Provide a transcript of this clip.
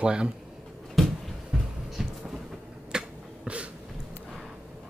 Plan.